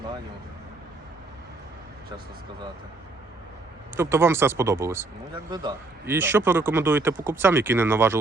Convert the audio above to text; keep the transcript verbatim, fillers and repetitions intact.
Знаю, чесно сказати. Тобто вам все сподобалось? Ну, якби да. І що порекомендуєте покупцям, які не наважилися?